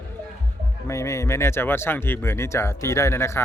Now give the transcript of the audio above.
ไม่แน่ใจว่าช่างทีมอื่นนี่จะตีได้ในราคา